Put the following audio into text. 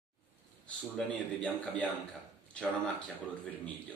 Sulla neve bianca bianca c'è una macchia color vermiglio.